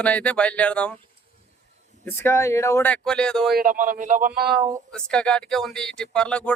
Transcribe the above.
అయితే బయలుదేరదాం. ఇసుక ఈడ కూడా ఎక్కువ లేదు. ఈడ మనం నిలబడిన ఇసుక కాటికే ఉంది. ఈ టిప్పర్లకు కూడా.